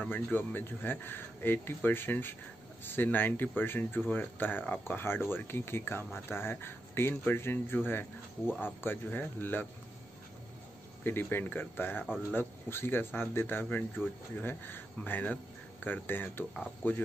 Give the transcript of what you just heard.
Government job में जो है 80% से 90% जो होता है आपका हार्ड वर्किंग ही काम आता है। 10% जो है वो आपका जो है लक पे डिपेंड करता है और लक उसी का साथ देता है फ्रेंड जो जो है मेहनत करते हैं। तो आपको जो।